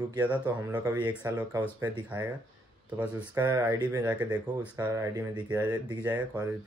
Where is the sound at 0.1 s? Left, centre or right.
Centre.